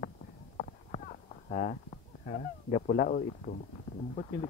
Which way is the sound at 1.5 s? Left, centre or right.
Left.